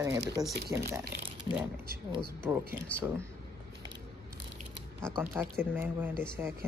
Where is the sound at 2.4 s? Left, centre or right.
Centre.